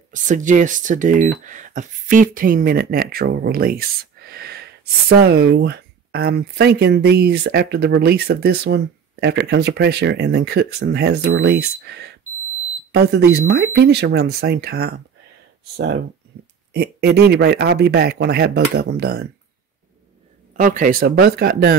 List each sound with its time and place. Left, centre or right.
0.1 s speech: right
20.5 s speech: right